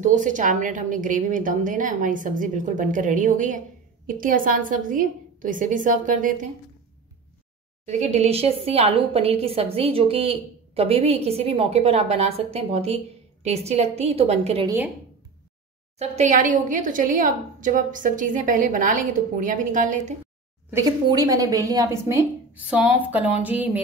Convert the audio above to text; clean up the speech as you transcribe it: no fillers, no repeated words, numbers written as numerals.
2 से 4 मिनट हमने ग्रेवी में दम देना है। हमारी सब्ज़ी बिल्कुल बनकर रेडी हो गई है। इतनी आसान सब्ज़ी है, तो इसे भी सर्व कर देते हैं। तो देखिए डिलीशियस सी आलू पनीर की सब्ज़ी, जो कि कभी भी किसी भी मौके पर आप बना सकते हैं, बहुत ही टेस्टी लगती है, तो बनकर रेडी है। सब तैयारी हो गई है। तो चलिए अब जब आप सब चीज़ें पहले बना लेंगे तो पूड़ियाँ भी निकाल लेते हैं। देखिए पूड़ी मैंने बेल ली। आप इसमें सौंफ, कलौंजी,